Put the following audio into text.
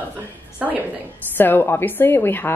Selling everything. So obviously we have